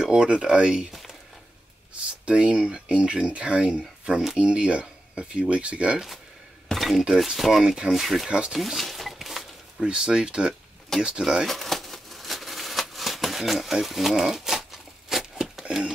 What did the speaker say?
Ordered a steam engine cane from India a few weeks ago, and it's finally come through customs. Received it yesterday. I'm going to open it up and